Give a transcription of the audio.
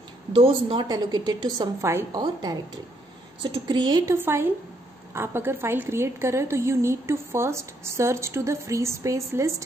those not allocated to some file or directory. So to create a file, आप अगर file create कर रहे हो तो you need to first search to the free space list.